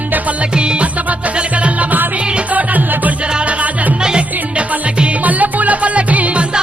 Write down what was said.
పల్లకి. పచ్చ పచ్చ చిలకలల్ల మామిడి తోటల్ల గుడిసెరాల రాజన్న ఎక్కిండె పల్లకి. మల్లెపూల పల్లకి.